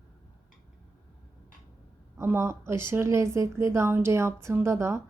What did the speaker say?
Ama aşırı lezzetli. Daha önce yaptığımda da.